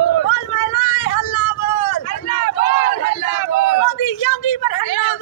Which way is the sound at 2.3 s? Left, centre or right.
Left.